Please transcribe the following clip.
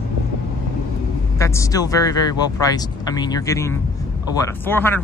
That's still very, very well priced. I mean, you're getting a 400